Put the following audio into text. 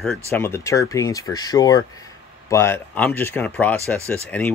Hurt some of the terpenes for sure, but I'm just going to process this anyway.